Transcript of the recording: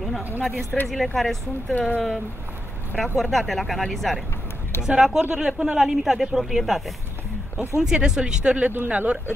Una din străzile care sunt racordate la canalizare. Sunt racordurile până la limita de proprietate. În funcție de solicitările dumnealor.